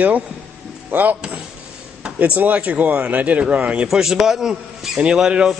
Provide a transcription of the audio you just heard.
Well, it's an electric one. I did it wrong. You push the button and you let it open.